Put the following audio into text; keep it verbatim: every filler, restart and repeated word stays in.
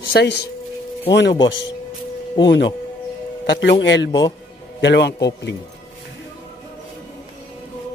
Size uno, boss. uno. Tatlong elbow, dalawang coupling.